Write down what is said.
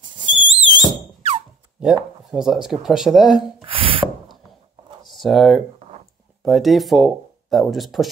Yep, feels like there's good pressure there. So by default, that will just push